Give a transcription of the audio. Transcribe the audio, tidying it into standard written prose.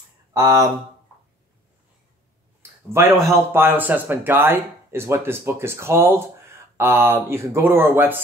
Vital Health Bioassessment Guide is what this book is called. You can go to our website.